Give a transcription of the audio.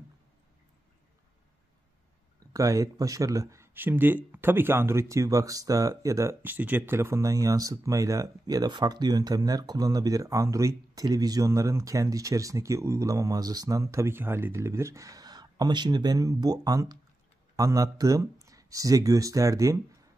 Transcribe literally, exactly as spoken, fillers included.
Gayet başarılı. Şimdi tabii ki Android T V Box'ta ya da işte cep telefonundan yansıtmayla ya da farklı yöntemler kullanılabilir. Android televizyonların kendi içerisindeki uygulama mağazasından tabii ki halledilebilir. Ama şimdi benim bu an, anlattığım, size gösterdiğim